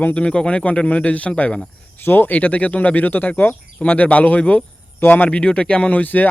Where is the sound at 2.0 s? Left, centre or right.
Left.